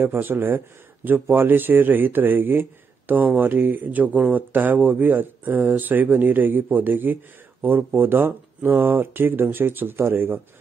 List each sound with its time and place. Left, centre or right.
0.0 s speech: right